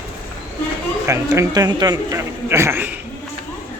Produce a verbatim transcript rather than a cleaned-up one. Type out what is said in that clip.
Ton ton ton ton ton.